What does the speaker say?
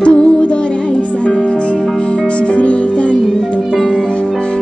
Tu doreai să alegi și frica nu te oprea.